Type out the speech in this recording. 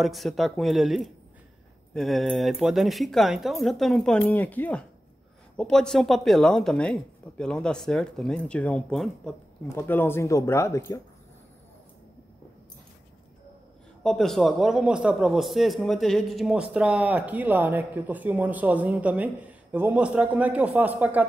Hora que você tá com ele ali, aí pode danificar. Então já tá num paninho aqui, ó. Ou pode ser um papelão também. Papelão dá certo também, se não tiver um pano. Um papelãozinho dobrado aqui, ó. Ó, pessoal, agora eu vou mostrar pra vocês, que não vai ter jeito de mostrar aqui e lá, né? Que eu tô filmando sozinho também. Eu vou mostrar como é que eu faço pra catar.